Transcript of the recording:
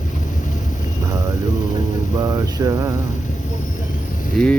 ভালোবাসা।